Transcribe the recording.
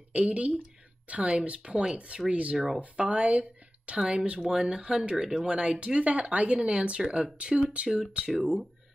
80 times 0.305 times 100. And when I do that, I get an answer of 222.